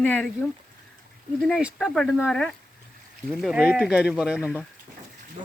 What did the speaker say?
ആയിരിക്കും ഇതിനെ ഇഷ്ടപ്പെടുന്നവരെ. ഇതിന്റെ റേറ്റ് കാര്യം പറയുന്നുണ്ടോ?